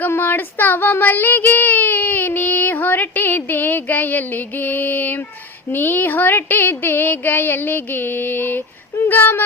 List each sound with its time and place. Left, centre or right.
0.0 s child singing: left